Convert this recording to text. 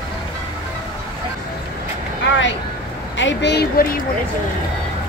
All right, AB, what do you want to do?